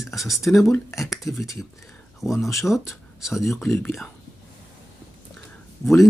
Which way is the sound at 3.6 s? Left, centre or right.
Left.